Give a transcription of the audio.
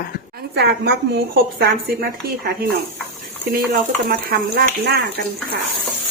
หลังจากหมักหมูครบ 30 นาทีค่ะพี่น้อง ทีนี้เราก็จะมาทำราดหน้ากันค่ะ